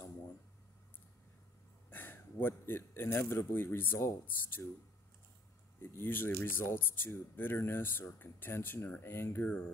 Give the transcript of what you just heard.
Someone, what it inevitably results to, it usually results to bitterness or contention or anger.